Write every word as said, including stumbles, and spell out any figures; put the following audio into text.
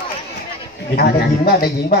อ่าเด็กหญิงบ้างเด็กหญิงบ้าง.